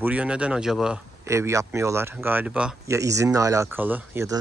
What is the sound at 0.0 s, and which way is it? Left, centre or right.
Speech, centre.